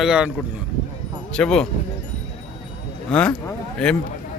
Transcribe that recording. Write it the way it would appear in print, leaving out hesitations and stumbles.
అనుకుంటున్నారు చెప్పు. ఏం?